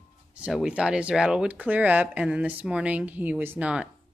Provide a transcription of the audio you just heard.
So we thought his rattle would clear up, and then this morning he was not.